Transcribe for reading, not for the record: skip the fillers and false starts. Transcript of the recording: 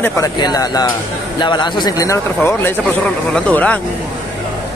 Para que la balanza se incline a nuestro favor, le dice el profesor Rolando Durán.